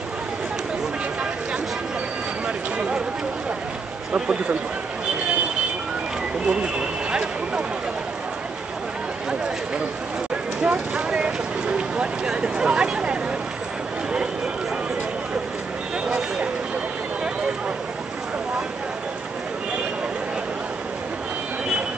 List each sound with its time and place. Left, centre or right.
4.1 s speech: right
6.4 s speech: centre
10.6 s speech: right
11.1 s speech: centre
16.1 s a sound: centre